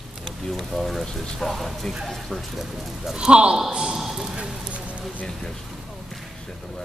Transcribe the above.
We'll deal with all the rest of this stuff. I think the first step is we've got to Halt. and just send a letter.